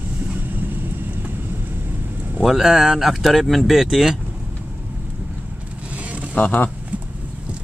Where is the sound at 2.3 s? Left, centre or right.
Centre.